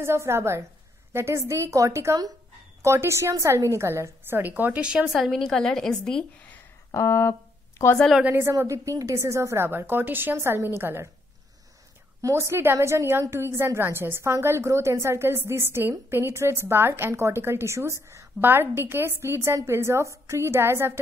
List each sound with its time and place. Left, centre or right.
0.0 s a woman's voice: right
4.4 s a woman's voice: right
4.9 s a woman's voice: centre
5.2 s a woman's voice: centre
7.0 s speech: left
8.4 s a woman's voice: right
9.7 s a woman's voice: right
12.2 s a woman's voice: right
18.4 s a woman's voice: right